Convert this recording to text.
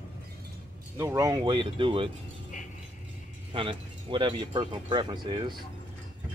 No wrong way to do it. Kind of whatever your personal preference is.